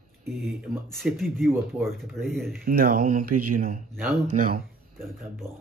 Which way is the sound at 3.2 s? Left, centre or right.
Right.